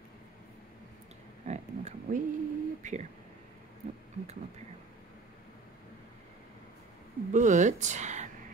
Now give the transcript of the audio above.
All right, I'm gonna come way up here. Nope, I'm gonna come up here. But